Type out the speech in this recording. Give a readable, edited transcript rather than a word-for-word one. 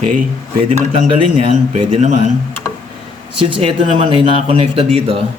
Okay, pwede mong tanggalin yan, pwede naman. Since ito naman ay nakakonekta dito,